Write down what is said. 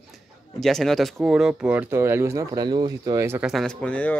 Ya se nota oscuro por toda la luz, ¿no? Por la luz y todo eso. Acá están las ponedoras.